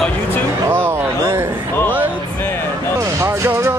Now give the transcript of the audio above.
On YouTube? Oh, man. Oh, what? Man. No. All right, go, go,